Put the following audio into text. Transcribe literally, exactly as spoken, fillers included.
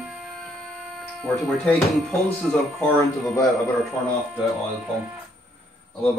We're, we're taking pulses of current of about, I better turn off the oil pump, of